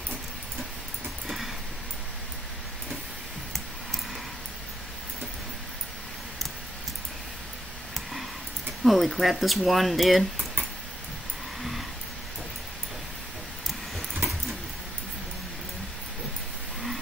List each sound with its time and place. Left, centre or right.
8.8 s speech: centre